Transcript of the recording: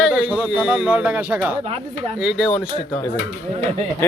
সদর থানার নলডাঙ্গা শাখা। এইটাই অনুষ্ঠিত হয়।